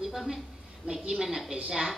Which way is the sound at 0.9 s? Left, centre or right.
Centre.